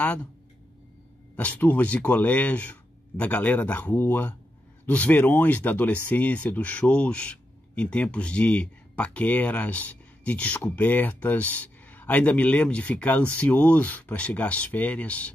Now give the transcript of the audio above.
Das turmas de colégio, da galera da rua, dos verões da adolescência, dos shows em tempos de paqueras, de descobertas. Ainda me lembro de ficar ansioso para chegar às férias.